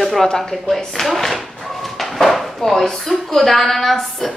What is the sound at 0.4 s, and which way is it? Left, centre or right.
Speech, centre.